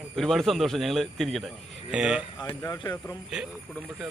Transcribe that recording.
ഒരുപാട് സന്തോഷം. ഞങ്ങൾ തിരിക്കട്ടെ. അതിന്റെ ക്ഷേത്രം കുടുംബക്ഷേത്രം.